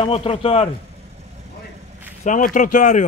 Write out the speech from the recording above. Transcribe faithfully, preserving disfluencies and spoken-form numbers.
Samo trotoari. Samo trotoari.